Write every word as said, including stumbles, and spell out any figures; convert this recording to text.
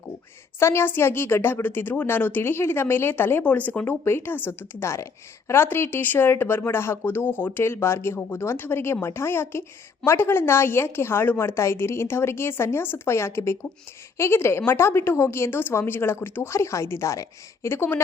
ಸನ್ಯಾಸಿಯಾಗಿ ಗಡ್ಡ ಬಿಡುತ್ತಿದ್ರು. ನಾನು ತಿಳಿ ಹೇಳಿದ ಮೇಲೆ ತಲೆ ಬೋಳಿಸಿಕೊಂಡು ಪೇಟ ಸುತ್ತುತ್ತಿದ್ದಾರೆ. ರಾತ್ರಿ ಟಿ ಶರ್ಟ್, ಬರ್ಮಡ ಹಾಕುವುದು, ಹೋಟೆಲ್, ಬಾರ್ಗೆ ಹೋಗುವುದು. ಅಂಥವರಿಗೆ ಮಠ ಯಾಕೆ? ಮಠಗಳನ್ನ ಯಾಕೆ ಹಾಳು ಮಾಡ್ತಾ ಇದ್ದೀರಿ? ಇಂಥವರಿಗೆ ಸನ್ಯಾಸತ್ವ ಯಾಕೆ ಬೇಕು? ಹೇಗಿದ್ರೆ ಮಠ ಬಿಟ್ಟು ಹೋಗಿ ಎಂದು ಸ್ವಾಮೀಜಿಗಳ ಕುರಿತು ಹರಿಹಾಯ್ದಿದ್ದಾರೆ. ಇದಕ್ಕೂ ಮುನ್ನ.